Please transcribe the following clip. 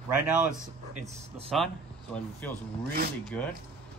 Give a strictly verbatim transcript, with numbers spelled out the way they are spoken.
Right now it's, it's the sun, so it feels really good.